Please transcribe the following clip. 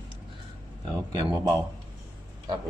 แล้วแกว่งเบาๆ ครับ